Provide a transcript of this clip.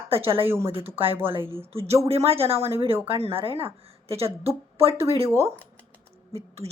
आत्ताच्या लाईव्हमध्ये तू काय बोलायली? तू जेवढे माझ्या नावाने व्हिडिओ काढणार आहे ना, त्याच्या दुप्पट व्हिडिओ मी तुझ्या.